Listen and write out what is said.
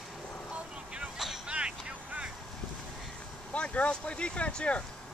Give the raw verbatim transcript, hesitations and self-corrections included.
Come on, girls, play defense here.